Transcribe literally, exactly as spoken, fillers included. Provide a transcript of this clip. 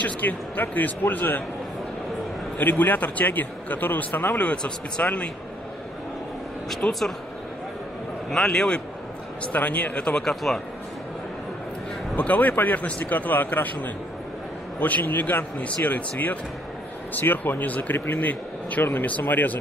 Так и используя регулятор тяги, который устанавливается в специальный штуцер на левой стороне этого котла. Боковые поверхности котла окрашены очень элегантный серый цвет. Сверху они закреплены черными саморезами.